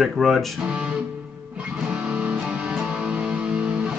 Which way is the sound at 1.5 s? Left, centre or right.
Centre.